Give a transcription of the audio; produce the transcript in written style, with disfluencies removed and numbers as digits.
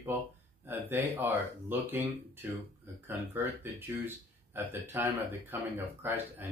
They are looking to convert the Jews at the time of the coming of Christ.